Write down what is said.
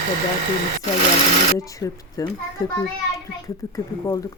Kadar bir mikser yardımıyla çırptım. Köpük köpük köpük olduktan.